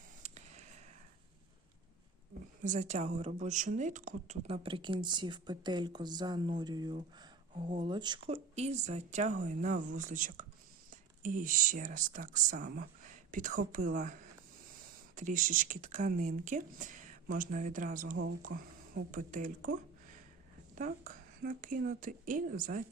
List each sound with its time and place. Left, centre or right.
0.2 s a sound: right
2.6 s a woman's voice: right
20.7 s speech: right